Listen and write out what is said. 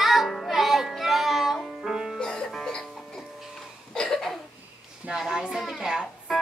Help right now. Not I, said the cat.